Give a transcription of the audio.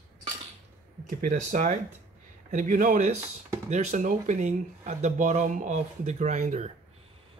Keep it aside. And if you notice, there's an opening at the bottom of the grinder.